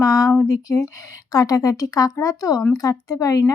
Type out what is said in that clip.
মা ওদিকে কাটাকাটি, কাঁকড়া তো আমি কাটতে পারি না।